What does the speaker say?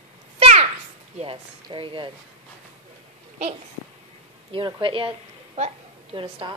Fast. Yes, very good. Thanks. You want to quit yet? What? Do you want to stop?